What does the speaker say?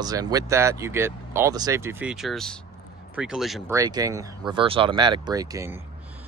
And with that, you get all the safety features, pre-collision braking, reverse automatic braking,